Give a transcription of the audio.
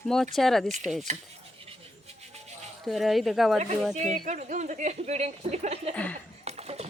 मोह चेहरा दिसतो याच्यात. तर इथं गावात बिवात आहे.